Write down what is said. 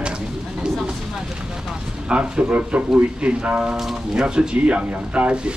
那你上次卖的比较大只。啊，这个就不一定啦，你要自己养，养大一点。